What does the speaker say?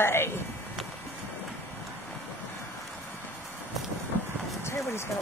Tell you what he's got.